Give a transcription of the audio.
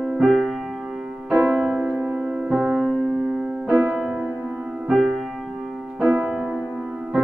(no speech)